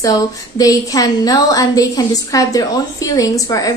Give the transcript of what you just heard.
So they can know and they can describe their own feelings for